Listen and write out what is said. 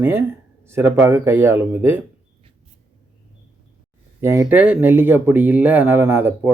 சிறப்பாக கையாளும் இது. என்கிட்ட நெல்லிக்காய் பொடி இல்லை, அதனால் நான் அதை.